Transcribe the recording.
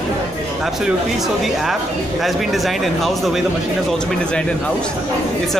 Absolutely. So the app has been designed in-house, the way the machine has also been designed in-house. It's a